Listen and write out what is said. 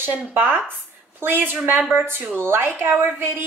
Box. Please remember to like our video.